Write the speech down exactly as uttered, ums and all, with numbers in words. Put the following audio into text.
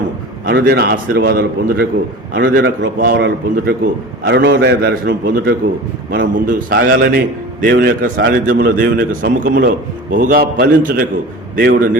అనుదిన ఆశీర్వాదాలు పొందుటకు, అనుదిన కృపావరాలు పొందుటకు, అరుణోదయ దర్శనం పొందుటకు మనం ముందుకు సాగాలని, దేవుని యొక్క సాన్నిధ్యంలో, దేవుని యొక్క సముఖంలో బహుగా ఫలించుటకు దేవుడు.